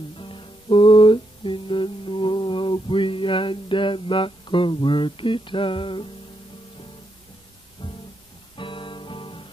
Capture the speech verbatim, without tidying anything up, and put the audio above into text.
Oh, we don't know how we and them a go work it out.